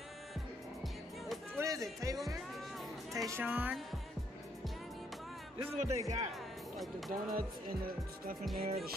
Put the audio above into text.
What is it, Tavon? Tayshawn. This is what they got. Like the donuts and the stuff in there, the